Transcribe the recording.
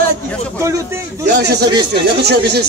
До людей, Я вам сейчас объясню. Я хочу объяснить.